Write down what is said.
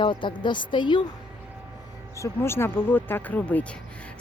Я отак достаю, щоб можна було так робити.